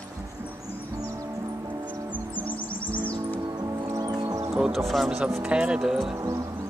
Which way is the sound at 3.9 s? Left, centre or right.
Right.